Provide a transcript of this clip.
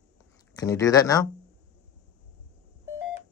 Can you do that now?